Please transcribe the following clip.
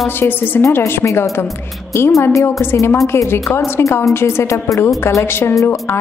చేసేసిన రష్మి గౌతమ్. ఈ మధ్య ఒక సినిమాకి రికార్డ్స్ని కౌంట్ చేసేటప్పుడు కలెక్షన్లు,